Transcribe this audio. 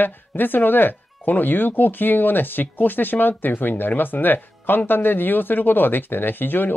ですので、この有効期限をね、失効してしまうっていう風になりますんで、簡単で利用することができてね、非常に